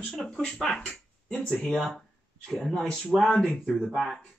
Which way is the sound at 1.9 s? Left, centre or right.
Centre.